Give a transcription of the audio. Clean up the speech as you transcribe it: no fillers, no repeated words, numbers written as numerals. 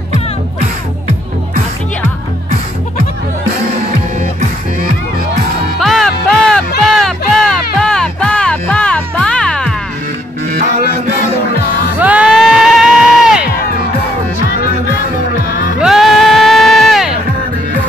아직이야. 빠빠빠빠빠빠빠빠. 왜? 왜?